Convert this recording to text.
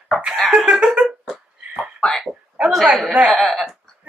It looks like that.